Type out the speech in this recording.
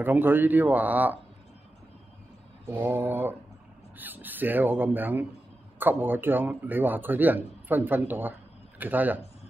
咁佢呢啲話，我寫我個名，給我個章，你話佢啲人分唔分到啊？其他人？